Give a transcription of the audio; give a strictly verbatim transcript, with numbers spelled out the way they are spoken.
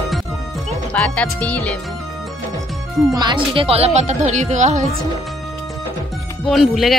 বাতাবি লেবু। মাসিকে কলা পাতা ধরিয়ে দেওয়া হয়েছে। বোন ভুলে গেছে।